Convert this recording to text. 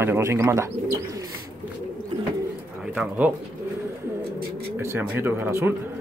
No sé qué manda. Ahí están los dos. Este amajito que es el azul.